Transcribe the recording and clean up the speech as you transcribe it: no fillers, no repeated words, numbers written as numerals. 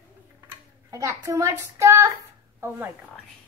I got too much stuff. Oh my gosh.